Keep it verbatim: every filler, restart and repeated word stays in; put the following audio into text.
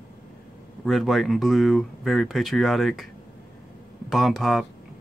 Red, white, and blue, very patriotic. Bomb Pop.